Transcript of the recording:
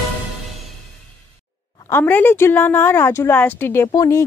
અમરેલી જિલ્લાના રાજુલા એસટી ડેપોની